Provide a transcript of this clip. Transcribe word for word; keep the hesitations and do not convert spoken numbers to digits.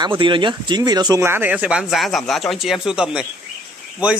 Một tí nữa nhá. Chính vì nó xuống lá này em sẽ bán giá giảm giá cho anh chị em sưu tầm này. Với.